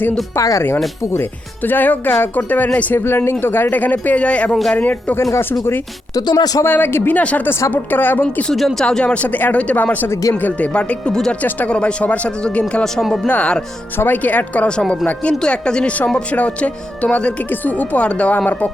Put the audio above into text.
কিন্তু পাগারে, মানে পুকুরে। তো যাই হোক, করতে পারি নাই সেফ ল্যান্ডিং। তো গাড়িটা এখানে পেয়ে যায় এবং গাড়ি নিয়ে টোকেন খাওয়া শুরু করি। তো তোমরা সবাই আমাকে বিনা স্বার্থে সাপোর্ট করো এবং কিছুজন চাও যে আমার সাথে অ্যাড হইতে বা আমার সাথে গেম খেলতে, বাট একটু বোঝার চেষ্টা করো ভাই, সবার সাথে তো গেম খেলা সম্ভব না আর সবাইকে অ্যাড করা সম্ভব না। কিন্তু একটা জিনিস সম্ভব, সেটা হচ্ছে তোমাদেরকে কিছু উপহার দেওয়া আমার পক্ষ।